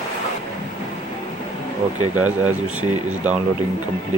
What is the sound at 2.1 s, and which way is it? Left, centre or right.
Speech, right.